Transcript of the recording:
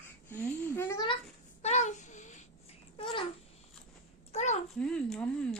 করো করো করো করো। হুম।